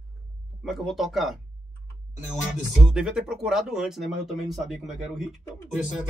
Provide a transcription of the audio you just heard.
Como é que eu vou tocar? É um absurdo. Devia ter procurado antes, né? Mas eu também não sabia como é que era o ritmo, então...